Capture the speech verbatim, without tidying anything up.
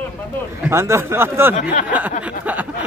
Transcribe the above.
Pantun, pantun.